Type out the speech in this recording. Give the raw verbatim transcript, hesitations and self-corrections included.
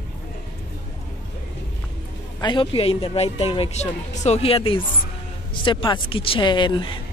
I hope you are in the right direction. So here there's Steppers Kitchen.